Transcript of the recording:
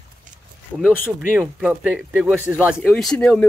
O meu sobrinho pegou esses vasos. Eu ensinei o meu.